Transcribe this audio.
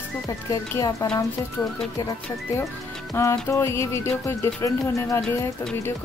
इसको कट करके आप आराम से स्टोर करके रख सकते हो। तो ये वीडियो कुछ डिफरेंट होने वाली है, तो वीडियो को।